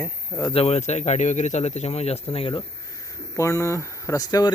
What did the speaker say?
जवळच आहे, गाडी वगैरे चालू आहे, त्याच्यामुळे जास्त नाही गेलो. पण रस्त्यावर.